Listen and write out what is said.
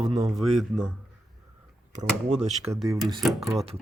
Воно видно. Проводочка, дивлюсь, яка тут.